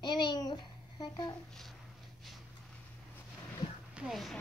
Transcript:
Any back up? There you go.